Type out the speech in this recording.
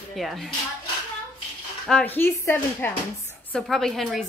Yeah. He's 7 pounds, so probably Henry's.